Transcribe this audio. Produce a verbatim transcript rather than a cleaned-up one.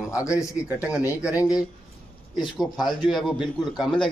अगर इसकी कटिंग नहीं करेंगे, इसको फल जो है वो बिल्कुल कम लगे।